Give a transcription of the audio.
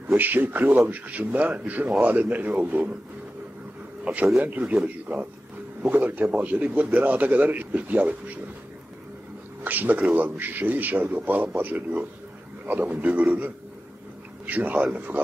Ve şişeyi kırıyorlarmış kıçında, düşün o halin ne olduğunu. Söyleyen Türkiye'li çocuk anlattı. Bu kadar kepazelik, bu denaata kadar irtiyap etmişler. Kıçında kırıyorlarmış şişeyi, içeride o paramparça ediyor adamın dübürünü. Düşün halini.